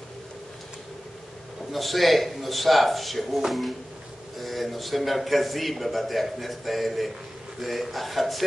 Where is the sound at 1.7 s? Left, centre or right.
Centre.